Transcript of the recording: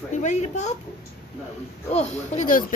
You ready to pop? Oh, look at those.